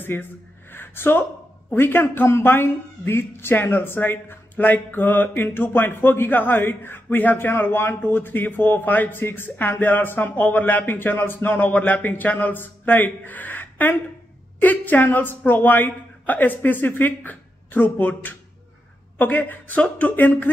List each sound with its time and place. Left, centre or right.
0.0 s speech: left